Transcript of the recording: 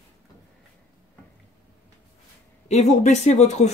Et vous rebaissez votre